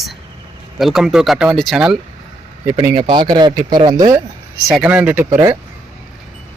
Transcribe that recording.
Welcome to Kattavandi channel. இப்போ நீங்கள் பார்க்குற டிப்பர் வந்து second hand tipper.